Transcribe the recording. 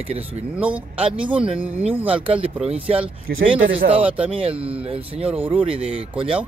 Quiere subir. No, a ningún alcalde provincial, menos estaba también el señor Ururi de Collao.